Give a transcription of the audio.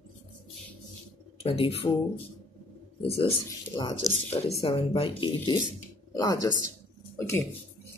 24. This is largest. That is 7 by 8 is largest. Okay.